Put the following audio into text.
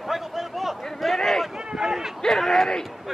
Michael, play the ball. Get him, Eddie! Get him, Eddie!